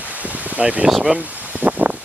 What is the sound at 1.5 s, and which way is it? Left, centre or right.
Wind noise, right.